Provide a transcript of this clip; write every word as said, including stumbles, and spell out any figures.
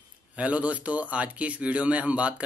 Hello दोस्तों, आज की इस वीडियो में हम बात।